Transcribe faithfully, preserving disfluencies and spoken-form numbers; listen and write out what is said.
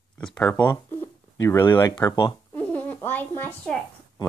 It's purple? You really like purple? Mm-hmm. Like my shirt.